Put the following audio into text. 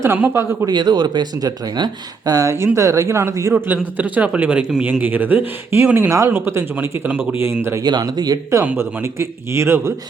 நம்ம பார்க்கக்கூடியது ஒரு பேசஞ்சர் ட்ரெயின். இந்த ரயிலானது ஈரோட்டிலிருந்து திருச்சிராப்பள்ளி வரைக்கும் இயங்குகிறது. ஈவினிங் 4:35 மணிக்கு கிளம்பக்கூடிய இந்த ரயிலானது 8:50 மணிக்கு இரவு.